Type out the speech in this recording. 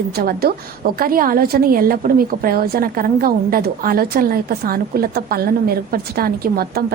ఒకరి ఆలోచన ఎల్లప్పుడూ మీకు ప్రయోజనకరంగా ఉండదు. ఆలోచనల యొక్క సానుకూలత పనులను మెరుగుపరచడానికి మొత్తం.